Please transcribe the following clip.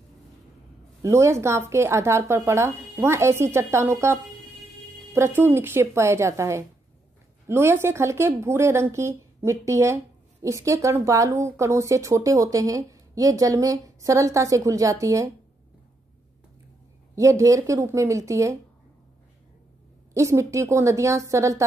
Loess गांव के आधार पर पड़ा, वहां ऐसी चट्टानों का प्रचुर निक्षेप पाया जाता है। लोयस एक हल्के भूरे रंग की मिट्टी है। इसके कण बालू कणों से छोटे होते हैं। ये जल में सरलता से घुल जाती है। यह ढेर के रूप में मिलती है। इस मिट्टी को नदियां सरलता।